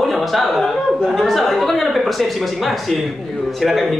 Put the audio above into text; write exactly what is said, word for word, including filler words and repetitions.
Nggak masalah. Nggak masalah. Itu kan yang persepsi masing-masing. Silakan.